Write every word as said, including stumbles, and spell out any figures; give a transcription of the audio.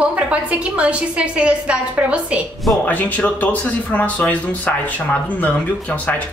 Compra, pode ser que Manchester seja a cidade para você. Bom, a gente tirou todas essas informações de um site chamado Numbeo, que é um site que